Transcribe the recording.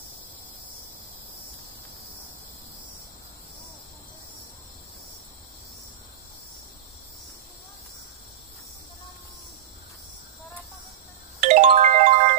(no speech)